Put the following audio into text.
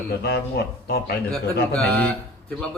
เกิดว่างวดต่อไปเนี่ยเกิดว่าเพิ่นให้อีก ที่ว่า